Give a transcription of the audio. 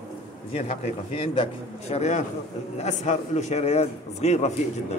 زين، الحقيقة في عندك شريان الأسهر له شريان صغير رفيع جدا.